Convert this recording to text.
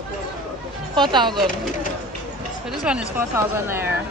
4,000. So this one is 4,000 naira.